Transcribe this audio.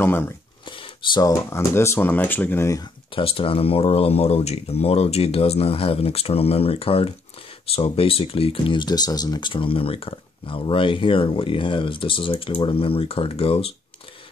Memory. So on this one, I'm actually going to test it on a Motorola Moto G. The Moto G does not have an external memory card, so basically you can use this as an external memory card. Now right here, what you have is this is actually where the memory card goes.